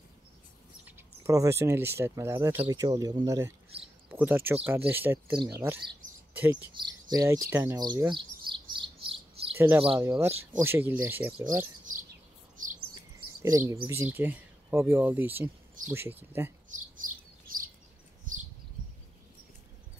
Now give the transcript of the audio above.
Profesyonel işletmelerde tabii ki oluyor. Bunları bu kadar çok kardeşlettirmiyorlar. Tek veya iki tane oluyor. Tele bağlıyorlar. O şekilde şey yapıyorlar. Dediğim gibi bizimki hobi olduğu için bu şekilde.